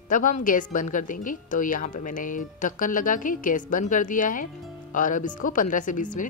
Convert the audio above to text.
तब हम गैस बंद कर देंगे। तो यहाँ पे मैंने ढक्कन लगा के गैस बंद कर दिया है और अब इसको 15 से 20 मिनट।